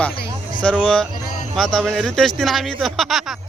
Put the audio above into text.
सर्व माता बहिणी, रितेश तीन आम्ही इथं.